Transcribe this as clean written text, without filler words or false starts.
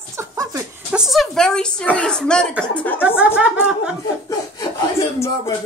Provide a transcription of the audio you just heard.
Stop it. This is a very serious medical test. I didn't know.